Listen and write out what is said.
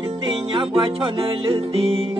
ယသ့ၣ်ညါပှၤဆီၣ်နၢလၢသ့